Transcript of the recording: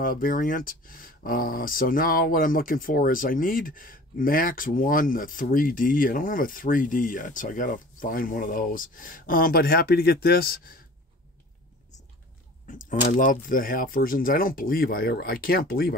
variant. So now what I'm looking for is I need Max 1, the 3D. I don't have a 3D yet, so I got to find one of those. But happy to get this. I love the half versions. I don't believe I can't believe